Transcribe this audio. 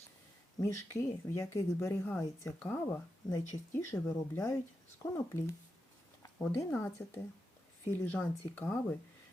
Мішки, в яких зберігається кава, найчастіше виробляють з коноплі. 11. В філіжанці кави.